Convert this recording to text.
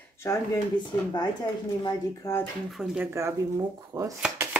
Schauen wir ein bisschen weiter. Ich nehme mal die Karten von der Gabi Mokros.